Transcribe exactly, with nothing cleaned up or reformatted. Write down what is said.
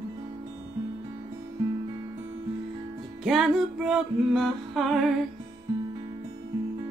You kinda broke my heart.